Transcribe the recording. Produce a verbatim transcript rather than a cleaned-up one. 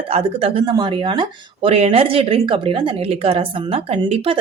அதுக்கு தகுந்த மாதிரியான ஒரு எனர்ஜி ட்ரிங்க் அப்படின்னா இந்த நெல்லிக்காய் ரசம் தான். கண்டிப்பாக.